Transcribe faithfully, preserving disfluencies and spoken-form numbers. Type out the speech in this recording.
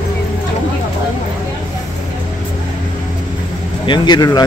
연기를.